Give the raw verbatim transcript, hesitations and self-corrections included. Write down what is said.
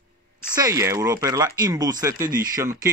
sei euro per la Embossed Edition che